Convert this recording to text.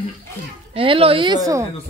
Él lo hizo.